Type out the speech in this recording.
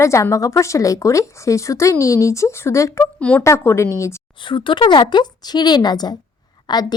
জামা কাপড় সেলাই করি সেই সুতোই নিয়ে নিয়েছি, শুধু একটু মোটা করে নিয়েছি সুতোটা যাতে ছিঁড়ে না যায়। আর।